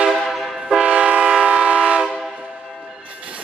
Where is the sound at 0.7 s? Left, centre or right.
Centre.